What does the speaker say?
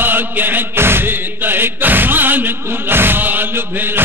کہیں کیتا ہے کفن کوں لال بھرا۔